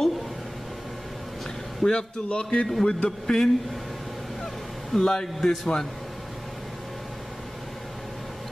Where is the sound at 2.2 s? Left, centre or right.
Left.